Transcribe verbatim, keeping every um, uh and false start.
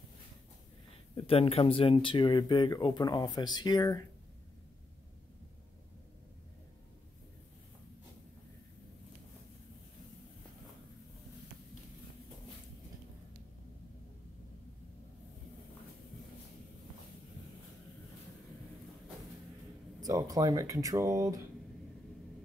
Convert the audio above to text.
It then comes into a big open office here. It's all climate controlled.